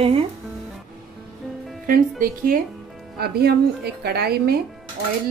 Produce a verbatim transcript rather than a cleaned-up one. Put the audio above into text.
हैं। फ्रेंड्स देखिए, अभी हम एक कढ़ाई में ऑयल।